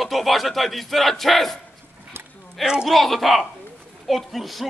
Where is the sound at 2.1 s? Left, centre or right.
Right.